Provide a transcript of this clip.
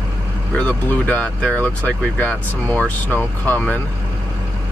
We're the blue dot there. Looks like we've got some more snow coming.